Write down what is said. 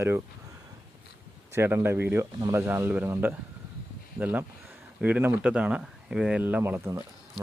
ഒരു ചേട്ടന്റെ വീഡിയോ നമ്മുടെ ചാനലിൽ വരുന്നുണ്ട്. ഇതെല്ലാം വീടിന്റെ മുറ്റത്താണ് ഇവയെല്ലാം വളർത്തുന്നത്.